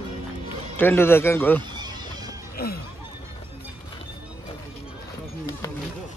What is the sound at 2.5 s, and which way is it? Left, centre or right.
Music, left.